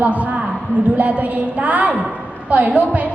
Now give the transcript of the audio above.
หรอกค่ะ หนูดูแลตัวเองได้ ปล่อยลูกไป